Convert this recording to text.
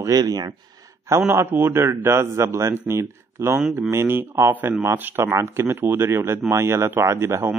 غالي يعني. How نقط water does the plant need؟ Long, many, often, much. طبعا كلمة water يا ولاد مية لا تعد، يبقى how.